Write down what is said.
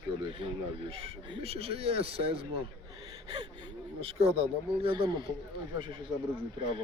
Aczkolwiek nawieś. Myślę, że jest sens, bo no szkoda, no bo wiadomo, właśnie się zabrudził trawą.